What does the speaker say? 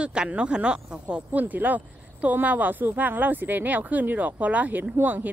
กันเนาะค่ะเนาะ ก็ขอบคุณที่ลาวโทรมาเว้าสู่ฟัง ลาวสิได้แนวคืนอยู่ดอก เพราะลาวเห็นฮวงเห็